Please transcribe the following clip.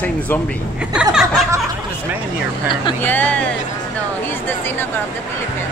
Team Zombie. Famous man here, apparently. Yes. No, he's the senator of the Philippines.